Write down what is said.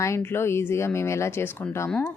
మా ఇంట్లో ఈజీగా మేము ఎలా చేసుకుంటామో.